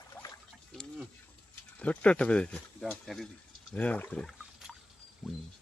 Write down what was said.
ছোট্ট একটা বেঁধেছে। ছেড়ে দিই। বাপরে। হুম।